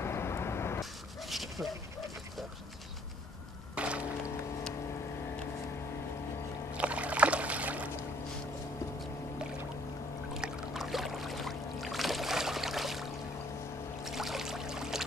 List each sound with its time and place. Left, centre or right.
0.0 s vehicle: left
1.2 s a sound: centre
3.7 s boat: centre
6.7 s rowboat: centre
10.3 s boat: centre
14.0 s a sound: centre